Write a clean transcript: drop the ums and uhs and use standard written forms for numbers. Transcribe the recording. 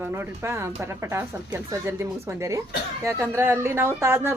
ಇವಾಗ ನೋಡ್ರಿಪ್ಪ, ಪಟ ಪಟ ಸ್ವಲ್ಪ ಕೆಲಸ ಜಲ್ದಿ ಮುಗಿಸ್ಕೊಂಡೆ ರೀ. ಯಾಕಂದ್ರೆ ಅಲ್ಲಿ ನಾವು ತಾಜ್ನಗರ.